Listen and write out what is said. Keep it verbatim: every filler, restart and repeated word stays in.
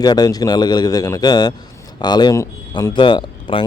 కేటాయించుకుని వెళ్ళగలిగితే కనుక ఆలయం అంతా ప్రాంగణం.